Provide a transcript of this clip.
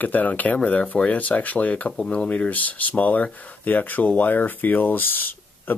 Get that on camera there for you. It's actually a couple millimeters smaller. The actual wire feels a